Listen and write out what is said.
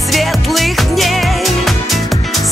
Светлых дней.